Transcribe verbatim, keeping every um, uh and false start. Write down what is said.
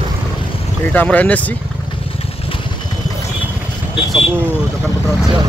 ଏଇଟା ଆମର N S C, ସବୁ ଦୋକାନପତ୍ର ଅଛି। ଆଉ।